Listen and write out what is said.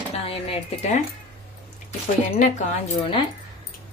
நான் எண்ணெய் எடுத்துட்டேன். இப்போ எண்ணெய் காஞ்சோன்னே.